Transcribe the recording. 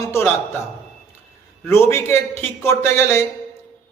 অন্তরাত্মা। রবিকে ঠিক করতে গেলে।